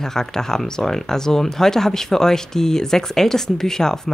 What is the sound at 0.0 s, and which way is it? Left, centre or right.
Speech, centre.